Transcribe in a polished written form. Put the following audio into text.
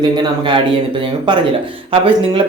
ഇതെങ്ങനെ നമുക്ക് ആഡ് ചെയ്യാൻ ഇപ്പോൾ ഞങ്ങൾ പറഞ്ഞില്ല. അപ്പോൾ നിങ്ങൾ.